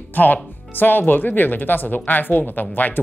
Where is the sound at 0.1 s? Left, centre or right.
Left.